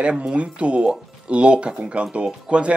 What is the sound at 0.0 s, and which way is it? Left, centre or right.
Speech, right.